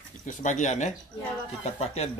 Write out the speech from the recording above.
Itu sebagian ya. Ya. Kita pakai.